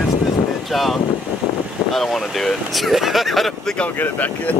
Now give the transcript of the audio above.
This bitch out. I don't want to do it. I don't think I'll get it back in.